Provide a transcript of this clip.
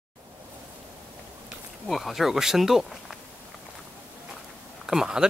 我靠，这有个深洞，干嘛的？